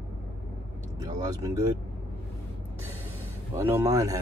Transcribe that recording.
Y'all lives been good? Well, I know mine has.